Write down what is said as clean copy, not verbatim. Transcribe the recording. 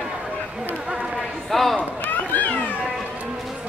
ドン。